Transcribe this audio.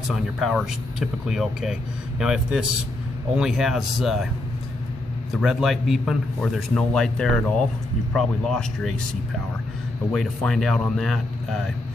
On, your power's typically okay. Now if this only has the red light beeping or there's no light there at all, you've probably lost your AC power. A way to find out on that,